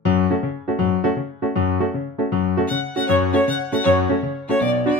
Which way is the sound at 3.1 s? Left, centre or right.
Left.